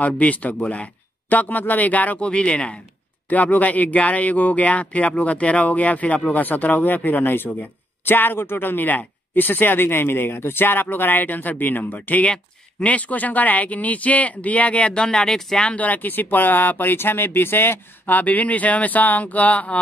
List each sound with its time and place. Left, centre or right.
0.0 s speech: left
15.7 s speech: left